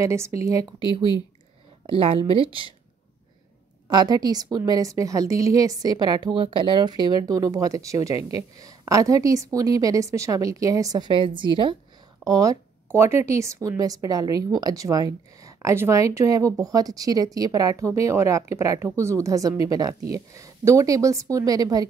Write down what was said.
मैंने इसमें ली है कुटी हुई लाल मिर्च, आधा टीस्पून मैंने इसमें हल्दी ली है, इससे पराठों का कलर और फ्लेवर दोनों बहुत अच्छे हो जाएंगे। आधा टीस्पून ही मैंने इसमें शामिल किया है सफ़ेद ज़ीरा और क्वार्टर टीस्पून मैं इसमें डाल रही हूँ अजवाइन। अजवाइन जो है वो बहुत अच्छी रहती है पराठों में और आपके पराठों को ज़ूद हज़म भी बनाती है। 2 टेबल स्पून मैंने भर